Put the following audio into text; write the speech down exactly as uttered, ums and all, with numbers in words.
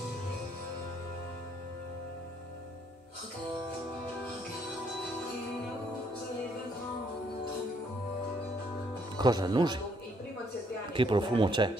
Cosa annusi? Che profumo c'è?